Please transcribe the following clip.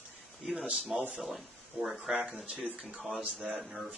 Even a small filling or a crack in the tooth can cause that nerve.